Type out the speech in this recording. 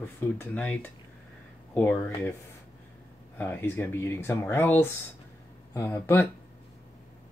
For food tonight, or if he's going to be eating somewhere else. But